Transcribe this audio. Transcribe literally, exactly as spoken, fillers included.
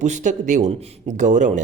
पुस्तक देऊन गौरवण्यात.